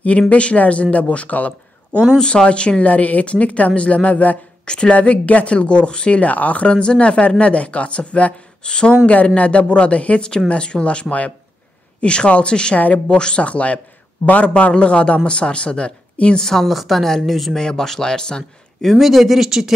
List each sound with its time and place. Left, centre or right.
0.3 s speech: left
2.1 s a man's voice: left
2.9 s speech: left
4.6 s a man's voice: left
4.9 s speech: left
6.2 s speech: left
8.6 s a man's voice: left
9.0 s a man's voice: left
12.7 s speech: left
13.1 s a man's voice: left
16.6 s a woman's voice: centre
17.6 s speech: centre
18.9 s a woman's voice: centre